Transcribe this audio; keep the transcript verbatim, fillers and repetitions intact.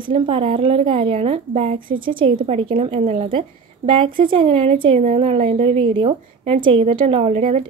പറയാറുള്ളൊരു കാര്യമാണ് back stitch ചെയ്ത് പഠിക്കണം എന്നുള്ളത്. ബാക്ക് സ്റ്റിച്ച് എങ്ങനെയാണ് ചെയ്യുന്നതെന്നുള്ളതിന്റെ ഒരു വീഡിയോ ഞാൻ ചെയ്തിട്ടുണ്ട് ഓൾറെഡി. അത്.